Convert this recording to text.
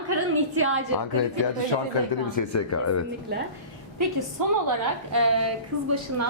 Ankara'nın ihtiyacı. Ankara ihtiyacı şu an kaliteli bir SSK. Evet. Kesinlikle. Peki son olarak kız başına